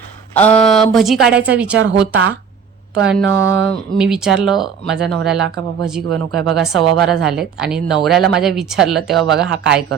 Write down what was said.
भजी काढायचा विचार होता, पण मी विचारलं माझ्या नवऱ्याला का बाबा भजी बनवू काय. बघा 12:15 झालेत आणि नवऱ्याला माझ्या विचारलं तेव्हा बघा हा काय करतो.